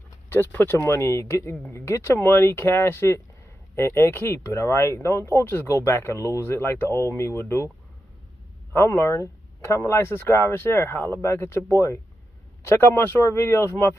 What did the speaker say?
Just put your money, get your money, cash it, and keep it, all right? Don't just go back and lose it like the old me would do. I'm learning. Comment, like, subscribe, and share. Holla back at your boy. Check out my short videos for my